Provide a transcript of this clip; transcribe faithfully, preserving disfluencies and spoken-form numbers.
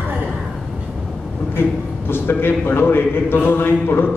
उनकी पुस्तकें पढ़ो, एक एक दो दो लाइन पढ़ो।